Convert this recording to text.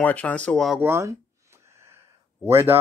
Watch and see wah gwaan. Whether